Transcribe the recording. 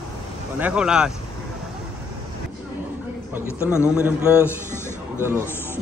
Conejo Blas. Aquí está el menú, miren, plebes, de los